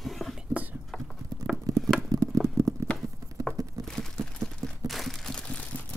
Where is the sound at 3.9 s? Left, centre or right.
Centre.